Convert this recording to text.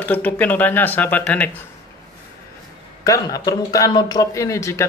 Tutupi nodanya sahabat teknik. Karena permukaan no drop ini jika